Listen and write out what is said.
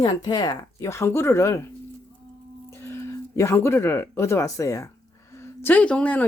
한테 요 한 그루를 얻어왔어요. 저희 동네는.